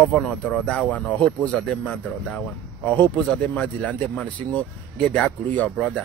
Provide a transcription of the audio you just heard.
Governor dọrọ that one, or Hope Uzodimma dọrọ that one, or Hope Uzodimma dila ndị mmadụ si ṅụ gị bịa kuru your brother.